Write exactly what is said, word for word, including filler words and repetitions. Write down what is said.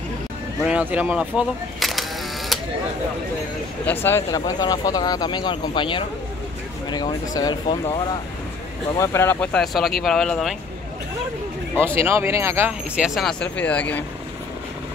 Bueno, ya nos tiramos la foto. Ya sabes, te la pueden tomar la foto acá también con el compañero. Miren qué bonito se ve el fondo ahora. Podemos esperar la puesta de sol aquí para verlo también. O si no, vienen acá y se hacen la selfie desde aquí mismo.